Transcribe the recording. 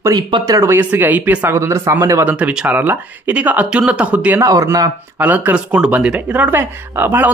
ಬರೀ 22 ವಯಸ್ಸಿಗೆ IPS ಆಗೋದಂದ್ರೆ ಸಾಮಾನ್ಯವಾದಂಥ ವಿಚಾರ ಅಲ್ಲ. ಇದೀಗ ಅತ್ಯುನ್ನತ ಹುದ್ದೆಯನ್ನು ಅವ್ರನ್ನ ಅಲಂಕರಿಸಿಕೊಂಡು ಬಂದಿದೆ. ಇದರ ನಡುವೆ ಬಹಳ.